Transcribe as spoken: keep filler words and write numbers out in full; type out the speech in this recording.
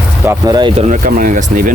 তো আপনারা এই ধরনের কামরাঙা গাছ নেবেন।